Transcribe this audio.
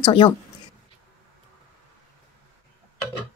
左右。